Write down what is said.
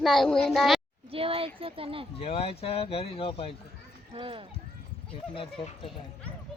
नाही होई नाही. जेवायचं का नाही? जेवायचं, घरी झोपायचं. हो. एकनाथ झोपतं काय?